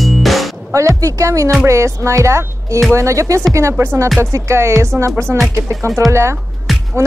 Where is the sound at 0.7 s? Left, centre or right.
Right.